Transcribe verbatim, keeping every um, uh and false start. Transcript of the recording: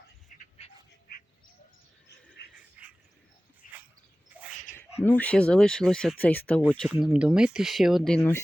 Ну, ще залишилося цей ставочок нам домити, ще один ось.